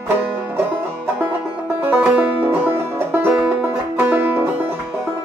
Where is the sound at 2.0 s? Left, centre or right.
Right.